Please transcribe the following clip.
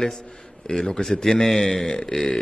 Lo que se tiene.